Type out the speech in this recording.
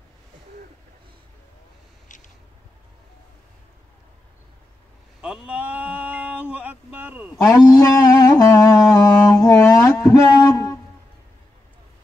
الله أكبر. الله أكبر.